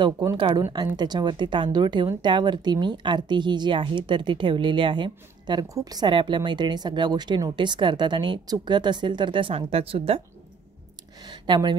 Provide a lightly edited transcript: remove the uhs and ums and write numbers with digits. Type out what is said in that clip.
चौकोन काढून आणि त्याच्यावरती तांदूळ ठेवून त्यावरती मी आरती ही जी आहे तर ती ठेवलेली आहे. कारण खूप साऱ्या आपल्या मैत्रिणी सगळ्या गोष्टी नोटीस करतात आणि चुकत असेल तर त्या सांगतातसुद्धा, त्यामुळे.